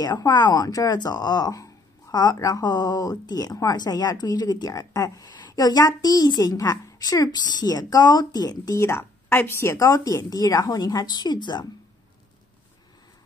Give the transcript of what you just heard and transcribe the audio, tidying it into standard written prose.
画往这儿走，好，然后点画下压，注意这个点儿，哎，要压低一些。你看是撇高点低的，哎，撇高点低，然后你看去字。